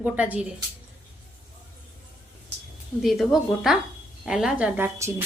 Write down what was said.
গোটা জিরে, দিয়ে দেবো গোটা এলাচ আর দারচিনি।